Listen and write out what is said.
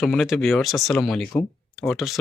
সম্মানিত ভিউয়ার্স, আসসালামু আলাইকুম। ওয়াটার।